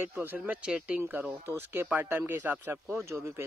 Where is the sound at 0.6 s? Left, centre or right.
Centre.